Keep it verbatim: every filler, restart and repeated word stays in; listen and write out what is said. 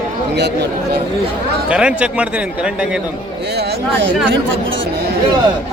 ಹಿಂಗೆ ಯಾಕೆ ಮಾಡ್ತೀವಿ? ಕರೆಂಟ್ ಚೆಕ್ ಮಾಡ್ತೀನಿ, ಕರೆಂಟ್ ಹೆಂಗೈತೆ ಅಂತ. ಏ, ಹಂಗೆ ಕರೆಂಟ್ ಚೆಕ್ ಮಾಡೋದನ್ನ.